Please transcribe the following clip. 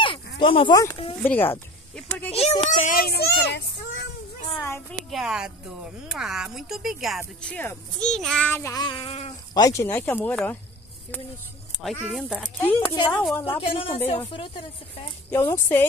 Toma, vó? Obrigado. E por que que esse pé aí não cresce? Ai, obrigado. Ah, muito obrigado, te amo. De nada. Olha, Tina, que amor, ó. Que bonitinho. Olha que linda. Aqui e lá, ó. Lá Por que não nasceu também, ó. fruta nesse pé? Eu não sei.